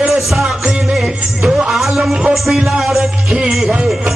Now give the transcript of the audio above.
साकी ने दो आलम को पिला रखी है।